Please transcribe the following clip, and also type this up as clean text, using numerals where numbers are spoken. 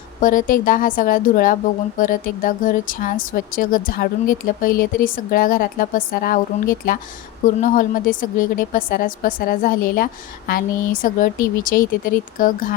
परत एकदा हा सगळा धुरळा बघून परत एकदा घर छान स्वच्छ झाडून घेतलं. पहिले तरी सगळ्या घरातला पसारा आवरून घेतला. पूर्ण हॉलमध्ये सगळीकडे पसाराच पसारा झालेला आणि सगळं टीव्हीच्या इथे तर इतकं घाण.